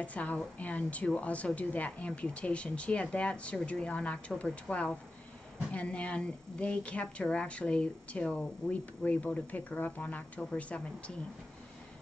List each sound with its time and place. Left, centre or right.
0.0 s a woman's voice: centre